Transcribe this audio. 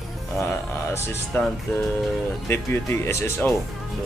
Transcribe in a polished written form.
Assistant Deputy SSO. So,